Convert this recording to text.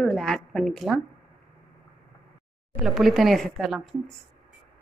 இதில் ஆட் பண்ணிக்கலாம். இதில் புளித்தண்ணியை சேர்த்துடலாம் ஃப்ரெண்ட்ஸ்.